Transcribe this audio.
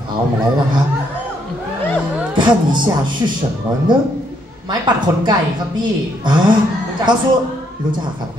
好，我们来让他看一下是什么呢？ ไม้ปัดขนไก่ครับพี่ 啊，他说รู้จักครับ。